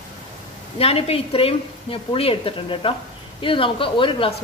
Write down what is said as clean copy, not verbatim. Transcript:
ഞാനിപ്പോൾ ഇത്രയും പുളി എടുത്തിട്ടുണ്ട് കേട്ടോ. ഇത് നമുക്ക് ഒരു ഗ്ലാസ്.